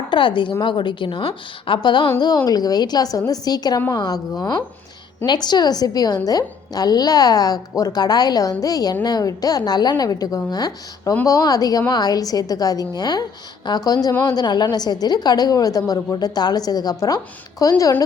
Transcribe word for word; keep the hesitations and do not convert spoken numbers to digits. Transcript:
Water அதிகமாக குடிக்கணும். அப்போ தான் வந்து உங்களுக்கு வெயிட் லாஸ் வந்து சீக்கிரமாக ஆகும். நெக்ஸ்ட்டு ரெசிபி வந்து நல்ல ஒரு கடாயில் வந்து எண்ணெய் விட்டு நல்லெண்ணெய் விட்டுக்கோங்க. ரொம்பவும் அதிகமாக ஆயில் சேர்த்துக்காதீங்க. கொஞ்சமாக வந்து நல்லெண்ணெய் சேர்த்துட்டு கடுகு உளுத்தம் பருப்பு போட்டு தாளித்ததுக்கப்புறம் கொஞ்சோண்டு.